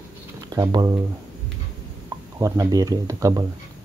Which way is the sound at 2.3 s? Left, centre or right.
Centre.